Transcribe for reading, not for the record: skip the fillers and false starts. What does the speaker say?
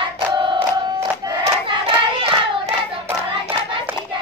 Berasal dari Alhuda, sekolahnya pasti.